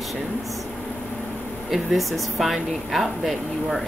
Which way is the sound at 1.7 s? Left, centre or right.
Centre.